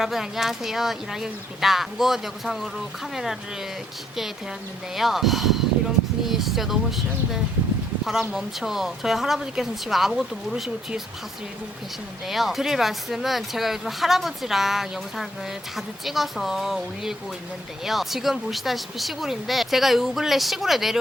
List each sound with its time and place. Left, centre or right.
0.0 s speech: centre
4.9 s speech: centre
12.3 s speech: centre